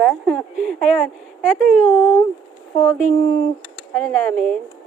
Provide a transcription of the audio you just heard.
Ayun. Ito yung folding, ano namin.